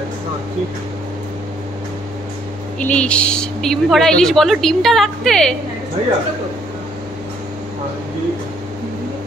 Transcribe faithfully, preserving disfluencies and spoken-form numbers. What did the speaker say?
ইলিশ, ডিম ভরা ইলিশ। বলো ডিমটা রাখতে।